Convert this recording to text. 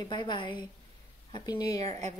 Bye bye. Happy New Year, everyone.